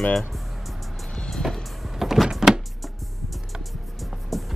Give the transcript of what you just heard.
Man.